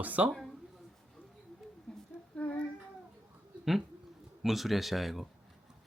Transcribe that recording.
써? 응? 뭔 소리야, 시아 이거?